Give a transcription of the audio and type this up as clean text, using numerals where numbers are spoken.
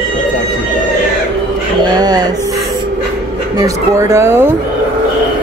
That's actually Yes. There's Gordo.